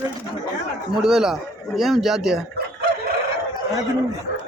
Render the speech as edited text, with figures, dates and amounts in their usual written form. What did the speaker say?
3000. ఏం జాతి?